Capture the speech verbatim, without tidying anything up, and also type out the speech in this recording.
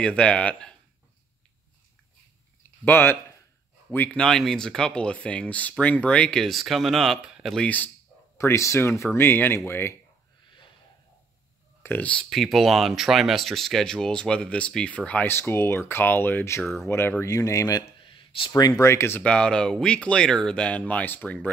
You that. But week nine means a couple of things. Spring break is coming up, at least pretty soon for me anyway. 'Cause people on trimester schedules, whether this be for high school or college or whatever, you name it, spring break is about a week later than my spring break.